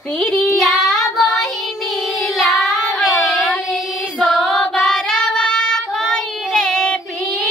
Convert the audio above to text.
प्रिया बहिनी लावेली गोबरवा कोई रे।